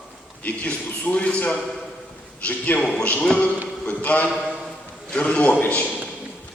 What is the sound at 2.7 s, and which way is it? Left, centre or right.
A man's voice, left.